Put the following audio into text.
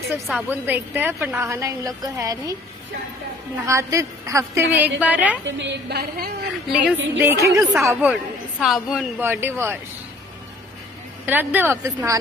सब साबुन देखते हैं पर नहाना इन लोग को है नहीं। नहाते हफ्ते में एक बार है, हफ्ते में एक बार है, लेकिन देखेंगे साबुन, साबुन, बॉडी वॉश रख दे वापस नहाना।